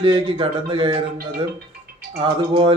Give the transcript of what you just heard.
കടന്നു കയറുന്നതും അതുപോലെ.